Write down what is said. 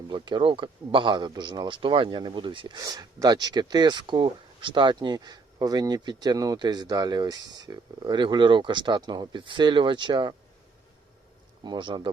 Блокировка. Багато дуже налаштувань, я не буду всі. Датчики тиску штатні повинні підтягнутись. Далі ось регулювання штатного підсилювача. Можна.